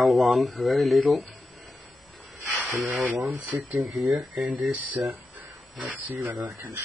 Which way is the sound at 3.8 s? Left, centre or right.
Centre.